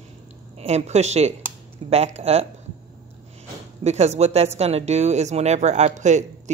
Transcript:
and push it back up, because what that's going to do is whenever I put